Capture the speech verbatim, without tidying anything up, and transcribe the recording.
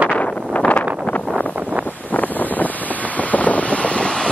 (no speech)